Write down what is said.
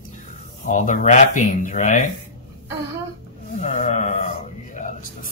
All the wrappings, right? Uh-huh. Oh, yeah, that's the